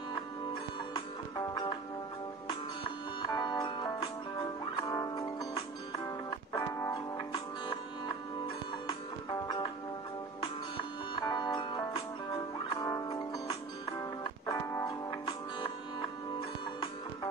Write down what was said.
(no speech)